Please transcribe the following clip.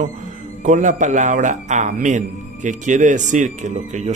Con la palabra amén, que quiere decir que lo que yo